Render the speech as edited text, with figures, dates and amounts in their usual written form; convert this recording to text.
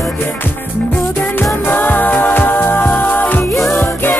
Boogie no more. You can.